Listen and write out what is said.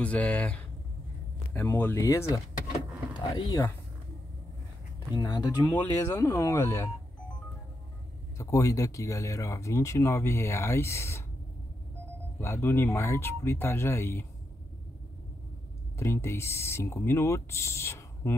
É moleza. Tá aí, ó. Tem nada de moleza não, galera. Essa corrida aqui, galera, ó, R$ 29. Lá do Unimart pro Itajaí. 35 minutos.